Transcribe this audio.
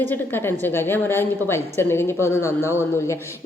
വെച്ചിട്ട് ടെൻഷൻ കാര്യം ഞാൻ പറയാം, ഇനിയിപ്പോൾ വലിച്ചെറിഞ്ഞ ഇനിയിപ്പോൾ ഒന്നും നന്നാവൊന്നുമില്ല.